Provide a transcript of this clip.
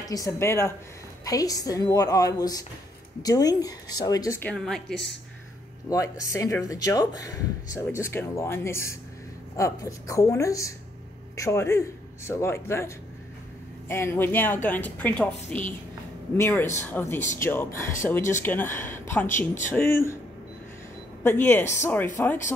This a better piece than what I was doing. So we're just going to make this like the center of the job. So we're just going to line this up with corners, try to, so like that. And we're now going to print off the mirrors of this job. So we're just going to punch in two. But yeah, sorry folks,